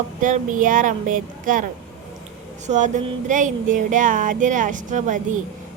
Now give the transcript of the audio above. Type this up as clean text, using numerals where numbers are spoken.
Doctor B.R. Ambedkar. സ്വതന്ത്ര ഇന്ത്യയുടെ ആദ്യ രാഷ്ട്രപതി?